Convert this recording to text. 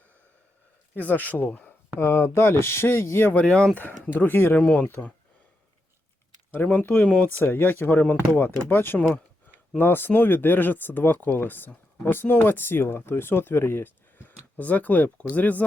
І зайшло. Далі ще є варіант другий ремонту. Ремонтуємо оце. Як його ремонтувати? Бачимо, на основі держиться два колеса. Основа ціла, тобто отвір є. Заклепку зрізаємо.